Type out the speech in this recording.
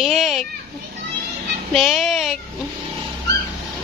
Nick! Nick!